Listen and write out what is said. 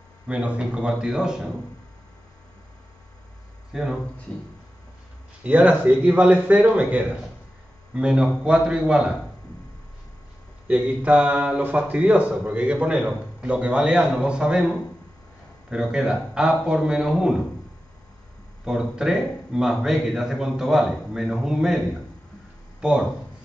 Menos 5 partido 8, ¿no? ¿Sí o no? Sí. Y ahora si x vale 0 me queda menos 4 igual a. Y aquí está lo fastidioso, porque hay que poner lo que vale a, no lo sabemos, pero queda a por menos 1 por 3 más b, que ya sé cuánto vale, menos un medio, por